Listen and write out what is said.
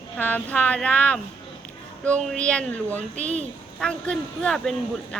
หาพาราม โรงเรียนหลวงที่ตั้งขึ้นเพื่อเป็นบุตรหล